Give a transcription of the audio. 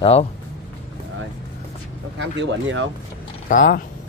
Đâu? Rồi. Có khám chữa bệnh gì không? Có.